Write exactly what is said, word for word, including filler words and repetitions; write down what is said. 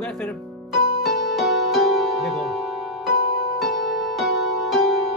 गए। फिर देखो।